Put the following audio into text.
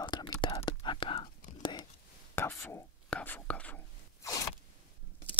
Otra mitad acá de Cafú, Cafú, Cafú.